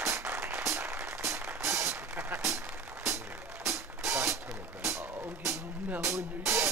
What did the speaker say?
Oh, you mellow in your.